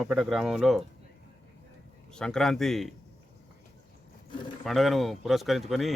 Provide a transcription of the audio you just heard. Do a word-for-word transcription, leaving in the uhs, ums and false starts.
పేట గ్రామంలో సంక్రాంతి పండుగను పురస్కరించుకొని.